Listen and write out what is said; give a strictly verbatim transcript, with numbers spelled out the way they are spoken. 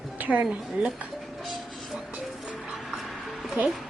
Turn, look. Okay.